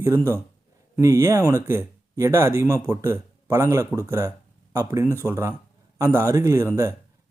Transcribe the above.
இருந்தும் நீ ஏன் அவனுக்கு எடை அதிகமாக போட்டு பழங்களை கொடுக்குற அப்படின்னு சொல்கிறான் அந்த அருகில் இருந்த.